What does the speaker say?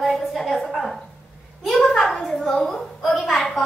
Agora que você já deu a sua palavra. Nilva Fagundes Longo, Ogmar.